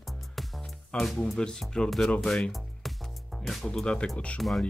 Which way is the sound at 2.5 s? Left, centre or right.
Centre.